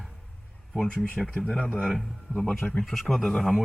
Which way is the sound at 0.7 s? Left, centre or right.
Centre.